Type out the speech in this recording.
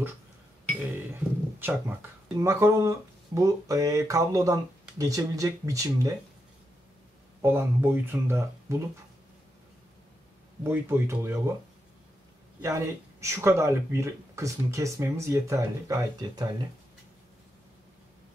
Çakmak. Şimdi makaronu bu kablodan geçebilecek biçimde olan boyutunda bulup boyut boyut oluyor bu. Yani şu kadarlık bir kısmı kesmemiz yeterli. Gayet yeterli.